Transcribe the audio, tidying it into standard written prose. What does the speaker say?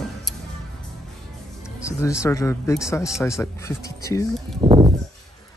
So these are the big size, size like 52.